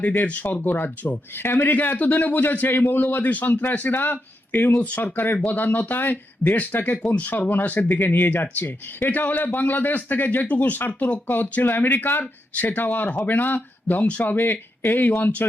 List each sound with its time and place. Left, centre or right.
0.0 s speech: left